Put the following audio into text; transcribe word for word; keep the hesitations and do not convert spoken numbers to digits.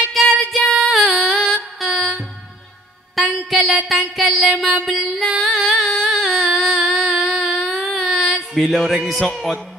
Kerja tangkel tangkel lima belas. Bila orang soot.